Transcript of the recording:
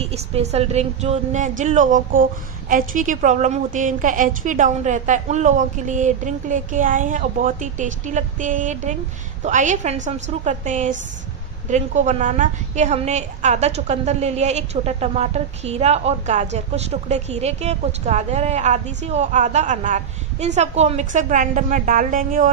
Special drink जो जिन लोगों को HB की प्रॉब्लम होती है, इनका HB down रहता है, उन लोगों के लिए ये ड्रिंक लेके आए हैं और बहुत ही टेस्टी लगती है ये ड्रिंक। तो आइए फ्रेंड्स, हम शुरू करते हैं इस ड्रिंक को बनाना। ये हमने आधा चुकंदर ले लिया, एक छोटा टमाटर, खीरा और गाजर, कुछ टुकड़े खीरे के हैं, कुछ गाजर है आधी सी और आधा अनार। इन सबको हम मिक्सर ग्राइंडर में डाल लेंगे और।